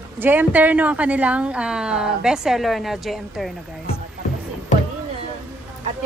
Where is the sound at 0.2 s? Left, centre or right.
Centre.